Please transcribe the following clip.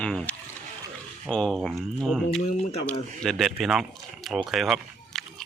โอ้ มึงกลับมา เด็ดๆ พี่น้อง โอเคครับ